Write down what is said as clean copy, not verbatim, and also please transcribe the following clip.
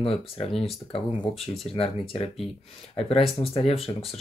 По сравнению с таковым в общей ветеринарной терапии. Опираясь на устаревшие, но, к